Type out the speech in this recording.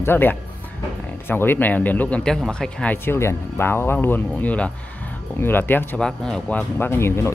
Rất là đẹp. Đấy, trong clip này liền lúc em test cho bác khách hai chiếc liền, báo bác luôn cũng như là test cho bác qua bác nhìn cái nội.